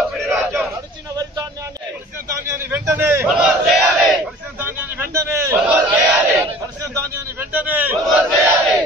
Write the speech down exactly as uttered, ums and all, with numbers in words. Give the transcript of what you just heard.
తడిచిన వరి ధాన్యాన్ని తడిసిన ధాన్యాన్ని వెంటనే, తడిసిన ధాన్యాన్ని వెంటనే, తడిసిన ధాన్యాన్ని వెంటనే.